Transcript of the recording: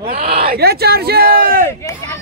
घे 400.